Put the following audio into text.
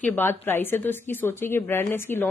के बाद प्राइस है। तो इसकी सोचे कि ब्रांड ने इसकी।